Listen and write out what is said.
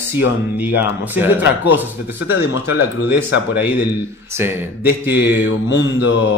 Digamos, es de otra cosa, se trata de mostrar la crudeza por ahí de este mundo.